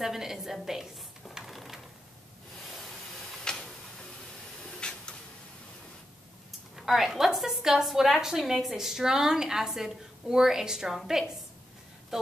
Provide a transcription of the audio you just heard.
7 is a base. All right, let's discuss what actually makes a strong acid or a strong base. The